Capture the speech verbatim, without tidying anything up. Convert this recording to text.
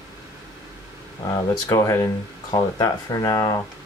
Uh, let's go ahead and call it that for now.